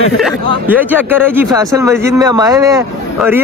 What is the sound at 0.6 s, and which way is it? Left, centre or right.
Speech, centre.